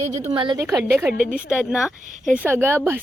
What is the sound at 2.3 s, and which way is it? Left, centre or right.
Speech, centre.